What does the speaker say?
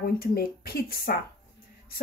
Going to make pizza. So